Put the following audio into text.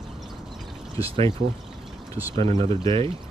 Just thankful to spend another day.